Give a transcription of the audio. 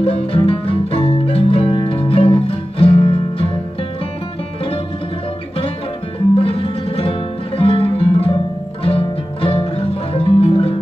(no speech)